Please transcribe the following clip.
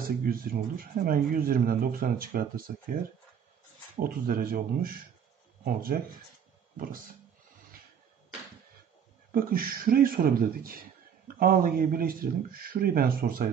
120 olur. Hemen 120'den 90'ı çıkartırsak eğer 30 derece olmuş olacak burası. Bakın şurayı sorabilirdik. A ile G'yi birleştirelim. Şurayı ben sorsaydım.